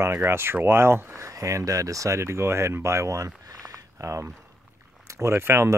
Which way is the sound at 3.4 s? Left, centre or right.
Right.